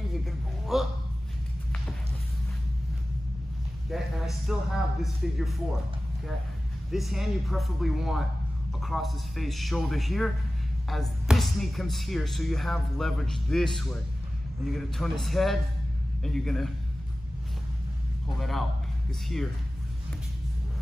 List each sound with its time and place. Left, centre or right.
0.1 s a sound: centre
3.9 s speech: centre
6.9 s speech: centre
18.4 s speech: centre